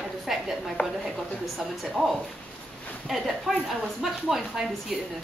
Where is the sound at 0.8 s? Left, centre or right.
Left.